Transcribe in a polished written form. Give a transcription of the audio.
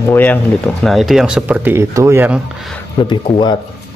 Goyang gitu. Nah, itu yang seperti itu yang lebih kuat.